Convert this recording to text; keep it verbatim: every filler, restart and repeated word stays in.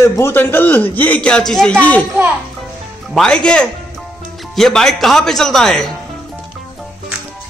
भूत अंकल, ये क्या चीज है? ये बाइक है। ये बाइक कहाँ पे चलता है?